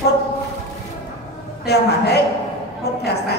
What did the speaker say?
ពុទ្ធមហិពុទ្ធសៈ។